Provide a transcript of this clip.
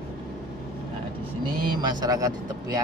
Nah, di sini masyarakat di tepi.